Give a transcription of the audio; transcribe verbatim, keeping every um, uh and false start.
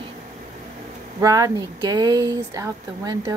Rodney gazed out the window.